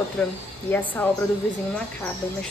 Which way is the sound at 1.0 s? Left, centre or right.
Centre.